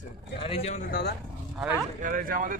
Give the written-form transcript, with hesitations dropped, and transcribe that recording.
আর এই যে আমাদের দাদা, আর এই যে আমাদের।